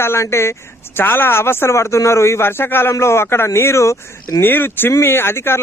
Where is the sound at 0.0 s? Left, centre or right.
Left.